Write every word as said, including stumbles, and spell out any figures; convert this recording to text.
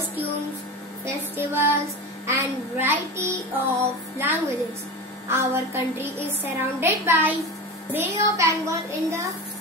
Costumes, festivals and variety of languages. Our country is surrounded by Bay of Bengal in the